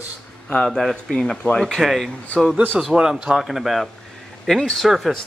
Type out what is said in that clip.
That it's being applied to. Okay, so this is what I'm talking about. Any surface